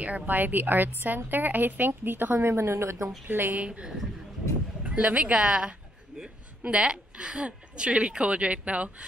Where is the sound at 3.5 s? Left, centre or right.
Right.